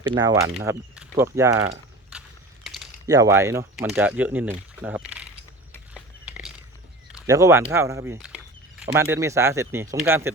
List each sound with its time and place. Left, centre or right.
0.0 s speech: centre
3.1 s speech: centre
5.7 s a sound: centre
7.3 s speech: centre